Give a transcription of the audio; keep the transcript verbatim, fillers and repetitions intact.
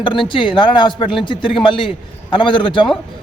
Centre నుంచి, Narayana hospital నుంచి తిరిగి మళ్ళీ అన్నమయ్య దగ్గరకు వచ్చాము.